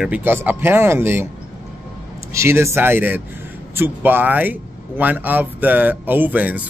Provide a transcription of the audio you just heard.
Because apparently she decided to buy one of the ovens.